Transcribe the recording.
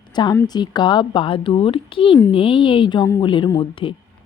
চামচিকা, বাদুড় কি নেই এই জঙ্গলের মধ্যে।